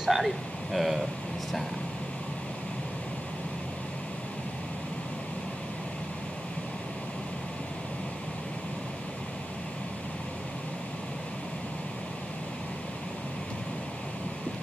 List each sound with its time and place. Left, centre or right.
0.0 s speech: centre